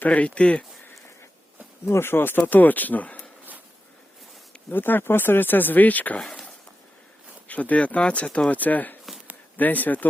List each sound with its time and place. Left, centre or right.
0.0 s speech: left
1.9 s speech: left
4.7 s speech: left
6.1 s a sound: centre
7.4 s speech: left